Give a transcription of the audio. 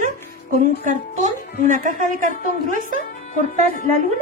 Con un cartón, una caja de cartón gruesa, cortar la luna.